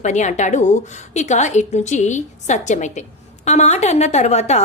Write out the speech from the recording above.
అని అంటాడు ఇక ఇట్నుంచి సత్యమైతే. ఆ మాట అన్న తర్వాత.